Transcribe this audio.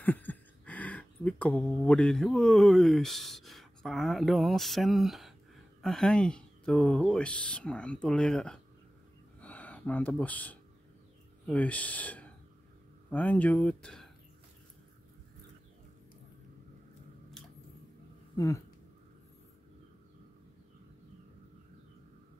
Tapi kebudi ini, wis. Pak dosen. Ahai, tuh, wis, mantul ya kak. Mantap bos. Wis. Lanjut.